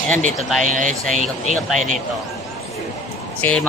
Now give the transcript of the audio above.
Ayan, dito tayo guys. Ikot-ikot tayo dito. Kasi